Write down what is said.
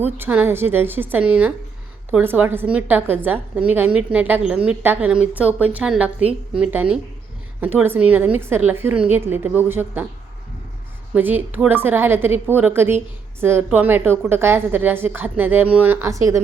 खूप छान असं शिजताना ना थोडंसं वाटलं मीठ टाकत जा. तर मी काय मीठ नाही टाकलं, मीठ टाकलं ना म्हणजे चव पण छान लागते मिठाने. आणि थोडंसं मी आता मिक्सरला फिरून घेतले, तर बघू शकता. म्हणजे थोडंसं राहिलं तरी पोरं कधी टोमॅटो कुठं काय असलं तरी असे खात नाही, त्यामुळं असं एकदम.